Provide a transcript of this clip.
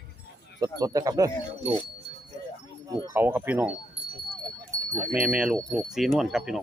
สดๆ นะครับเด้อ ลูกเขาครับพี่น้อง ลูกแม่ แม่ลูก ลูกสีนวลครับพี่น้อง